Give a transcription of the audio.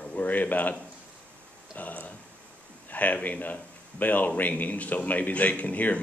Worry about having a bell ringing so maybe they can hear.